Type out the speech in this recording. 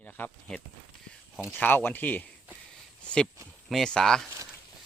นี่นะครับ เห็ด ของเช้าวันที่ 10 เมษา